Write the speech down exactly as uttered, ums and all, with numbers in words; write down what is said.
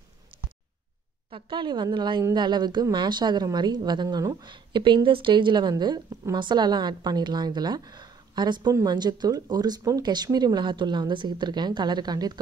தக்காளி வந்து நல்லா இந்த அளவுக்கு மேஷ் ஆகிற மாதிரி வதங்கணும். இப்போ இந்த ஸ்டேஜில் வந்து மசாலாலாம் ஆட் பண்ணிடலாம். இதில் அரை ஸ்பூன் மஞ்சத்தூள், ஒரு ஸ்பூன் காஷ்மீரி மிளகாத்தூள் நான் வந்து சேர்த்துருக்கேன் கலருக்காண்டி.